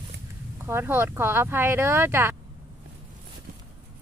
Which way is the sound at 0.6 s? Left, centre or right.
Centre.